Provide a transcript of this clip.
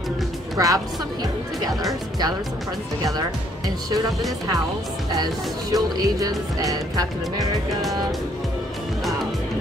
Grabbed some people together, gathered some friends together, and showed up at his house as S.H.I.E.L.D. agents and Captain America.